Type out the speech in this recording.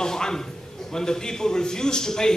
When the people refused to pay